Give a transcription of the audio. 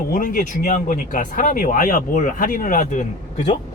오는 게 중요한 거니까 사람이 와야 뭘 할인을 하든, 그죠?